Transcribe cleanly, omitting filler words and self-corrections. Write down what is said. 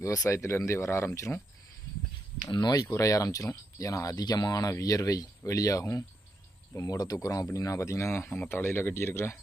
விவசாயத்திலேருந்தே வர ஆரம்பிச்சிரும். நோய் குறைய ஆரம்பிச்சிரும். ஏன்னா அதிகமான வியர்வை வெளியாகும். இப்போ மூடை தூக்குறோம் அப்படின்னா பார்த்திங்கன்னா நம்ம தலையில் கட்டியிருக்கிற